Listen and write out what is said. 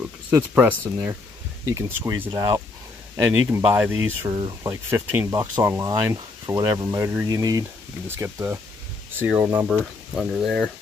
It's pressed in there. You can squeeze it out, and you can buy these for like 15 bucks online for whatever motor you need. You can just get the serial number under there.